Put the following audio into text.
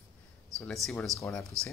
So let's see what does God have to say.